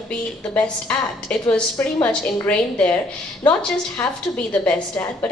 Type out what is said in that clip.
Be the best at. It was pretty much ingrained there. Not just have to be the best at, but